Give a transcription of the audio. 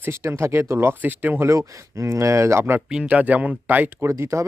System থাকে, তো lock system হলেও আপনার পিনটা যেমন টাইট করে দিতে হবে।